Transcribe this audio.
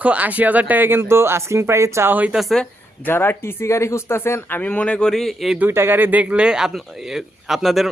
80,000 টাকা কিন্তু asking price চাওয়া হইতাছে। যারা টিসি গাড়ি খুঁজতেছেন, আমি মনে করি এই দুইটা গাড়ি দেখলে আপনাদের।